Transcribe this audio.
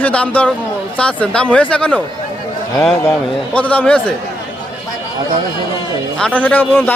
দাম দর চাচ্ছেন, দাম হয়েছে এখনো? হ্যাঁ, দাম। কত দাম হয়েছে? 1800 টাকা পর্যন্ত।